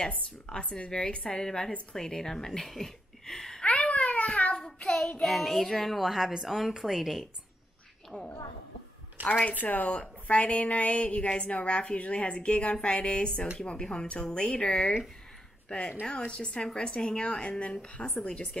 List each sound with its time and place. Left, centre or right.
0.5 s a woman's voice: centre
3.6 s a sound: left
4.8 s child singing: centre
5.2 s a woman's voice: centre
8.1 s a woman's voice: left
9.4 s a woman's voice: left